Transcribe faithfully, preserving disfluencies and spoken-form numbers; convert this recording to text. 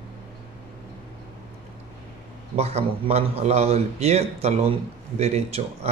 Bajamos manos al lado del pie, talón derecho.